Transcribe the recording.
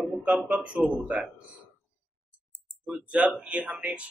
वो कब कब शो होता है। तो जब ये हमने